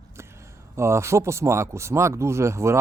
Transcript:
Що по смаку? Смак дуже виразний.